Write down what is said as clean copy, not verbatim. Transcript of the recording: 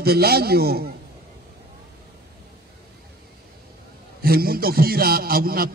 Del año. El mundo gira a una